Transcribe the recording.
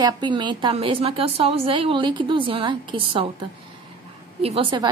É a pimenta mesma que eu só usei o líquidozinho, né, que solta. E você vai